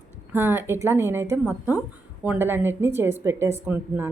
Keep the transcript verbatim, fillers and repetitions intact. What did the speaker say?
ఇట్లా నేనైతే మొత్తం ఉండలన్నిటినీ చేసి పెట్టేసుకుంటున్నాను.